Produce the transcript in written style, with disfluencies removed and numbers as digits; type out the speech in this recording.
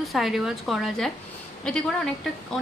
সাই রেওয়াজ করা যায়। এতে করে অনেকটা।